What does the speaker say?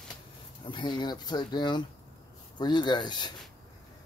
I'm hanging upside down for you guys.